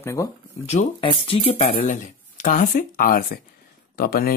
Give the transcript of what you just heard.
अपने को जो SG के पैरेलल है, कहां से, आर से। तो अपन ने।